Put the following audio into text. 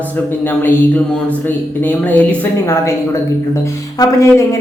പിന്നെ നമ്മളെ eagle monster, പിന്നെ നമ്മളെ എലിഫൻറ്റുകളൊക്കെ എനിക്കിവിടെ കിട്ടുന്നുണ്ട്. അപ്പം ഞാൻ ഇതെങ്ങനെ